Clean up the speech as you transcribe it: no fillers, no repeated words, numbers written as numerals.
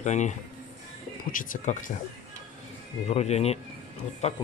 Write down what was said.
Они пучатся как-то. Вроде они вот так.